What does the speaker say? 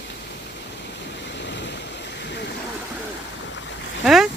He?